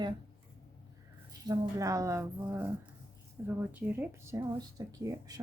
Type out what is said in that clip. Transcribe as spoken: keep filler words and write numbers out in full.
Замовляла в Золотій рибці ось такі.